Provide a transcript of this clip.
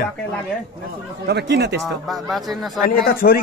तर किन त्यस्तो? अनि यता छोरी।